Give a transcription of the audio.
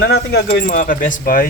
Una natin gagawin mga ka-Best Buy,